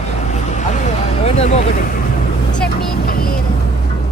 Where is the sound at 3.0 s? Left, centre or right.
Left.